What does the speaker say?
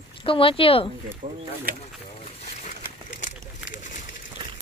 Koj mus dab tsi?